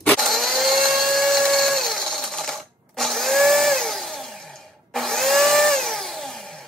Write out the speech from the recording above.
(no speech)